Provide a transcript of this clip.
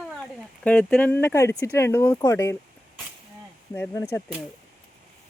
കഴുത്തിന് തന്നെ കടിച്ചിട്ട് രണ്ട് മൂന്ന് കൊടയിൽ നേരത്തെ തന്നെ ചത്തിനത്.